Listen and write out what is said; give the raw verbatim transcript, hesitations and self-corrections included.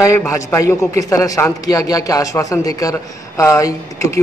भाजपाइयों को किस तरह शांत किया गया, क्या आश्वासन देकर, क्योंकि।